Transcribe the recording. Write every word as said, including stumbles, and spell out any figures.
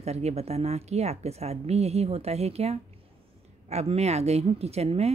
करके बताना कि आपके साथ भी यही होता है क्या। अब मैं आ गई हूँ किचन में।